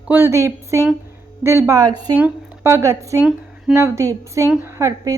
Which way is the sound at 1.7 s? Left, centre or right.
Right.